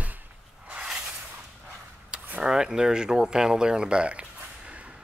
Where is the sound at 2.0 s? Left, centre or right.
Right.